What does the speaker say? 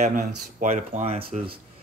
Cabinets, white appliances.